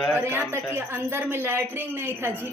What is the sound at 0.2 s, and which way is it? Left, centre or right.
A woman's voice, right.